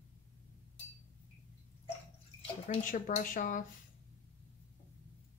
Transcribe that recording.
So rinse your brush off.